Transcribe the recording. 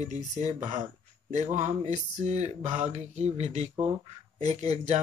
विधि से भाग। देखो, हम इस भाग की विधि को एक एग्जाम।